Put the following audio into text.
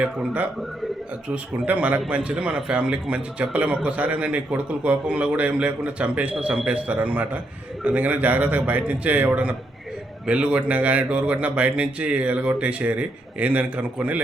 లేకుండా చూసుకుంటే మనకు మంచిది, మన ఫ్యామిలీకి మంచిది. చెప్పలేము, ఒక్కోసారి ఏంటంటే ఈ కొడుకుల కోపంలో కూడా ఏం లేకుండా చంపేసినా చంపేస్తారు అనమాట. అందుకనే జాగ్రత్తగా బయట నుంచే ఎవడన్నా బెల్లు కొట్టినా కానీ డోర్ కొట్టినా బయట నుంచి ఎలగొట్టేసేయరి, ఏందని కనుక్కొని.